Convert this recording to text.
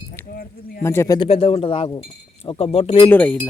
మంచిగా పెద్ద పెద్దగా ఉంటుంది ఆకు. ఒక బొట్టు నీళ్ళు రా ఇలా.